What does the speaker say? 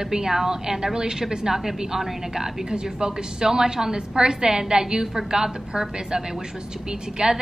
Out, and that relationship is not going to be honoring to God because you're focused so much on this person that you forgot the purpose of it, which was to be together.